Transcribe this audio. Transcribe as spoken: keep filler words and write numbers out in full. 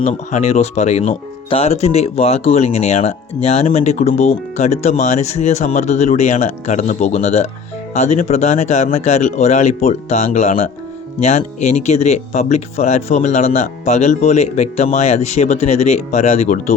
ഹണി റോസ് പറയുന്നു. താരത്തിന്റെ വാക്കുകൾ ഇങ്ങനെയാണ്: ഞാനും എന്റെ കുടുംബവും കടുത്ത മാനസിക സമ്മർദ്ദത്തിലൂടെയാണ് കടന്നു പോകുന്നത്. അതിന് പ്രധാന കാരണക്കാരിൽ ഒരാളിപ്പോൾ താങ്കളാണ്. ഞാൻ എനിക്കെതിരെ പബ്ലിക് പ്ലാറ്റ്ഫോമിൽ നടന്ന പകൽ പോലെ വ്യക്തമായ അധിക്ഷേപത്തിനെതിരെ പരാതി കൊടുത്തു.